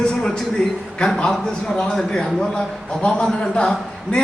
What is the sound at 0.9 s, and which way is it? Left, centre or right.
A man's voice, centre.